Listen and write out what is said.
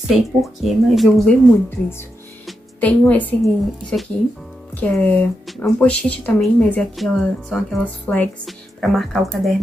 Sei porquê, mas eu usei muito isso. Tenho isso aqui, que é um post-it também, mas são aquelas flags pra marcar o caderno.